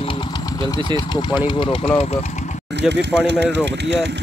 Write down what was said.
जल्दी से इसको पानी को रोकना होगा। जब भी पानी मैंने रोक दिया है।